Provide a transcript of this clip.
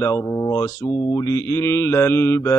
الرَّسُولِ إِلَّا.